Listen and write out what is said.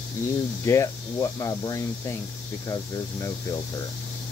You get what my brain thinks because there's no filter.